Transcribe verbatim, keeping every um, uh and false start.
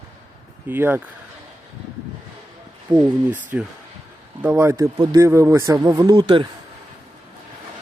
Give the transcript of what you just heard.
Як повністю. Давайте подивимося вовнутрь.